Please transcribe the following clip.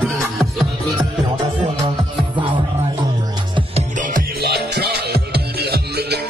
Terima kasih untuk sawerannya.